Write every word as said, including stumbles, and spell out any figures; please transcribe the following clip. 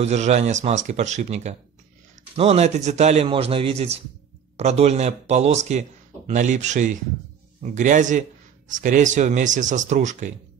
Удержания смазки подшипника. Ну а на этой детали можно видеть продольные полоски налипшей грязи, скорее всего, вместе со стружкой.